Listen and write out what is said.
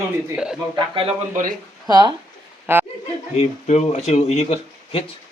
घेऊन येते मग टाकायला पण बरे. हा. हे पेळू असे हे कर हेच.